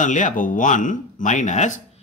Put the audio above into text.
இல்லையா? அப்போ 1 மைனஸ்.